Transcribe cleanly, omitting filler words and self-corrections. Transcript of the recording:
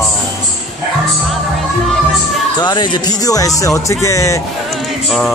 저 아래 이제 비디오가 있어요. 어떻게